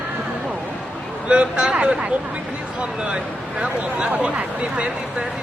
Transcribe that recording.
ลืมตาตื่นปุ๊บวิ่งไปที่คอมเลยนะครับผมแล้วกด refresh refresh.